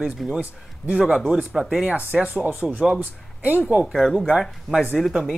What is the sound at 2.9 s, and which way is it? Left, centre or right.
Speech, right.